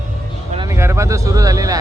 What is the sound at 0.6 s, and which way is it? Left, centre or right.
Speech, centre.